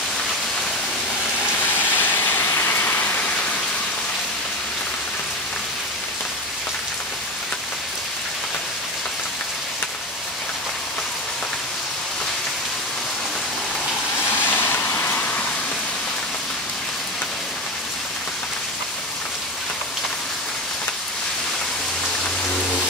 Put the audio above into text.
(no speech)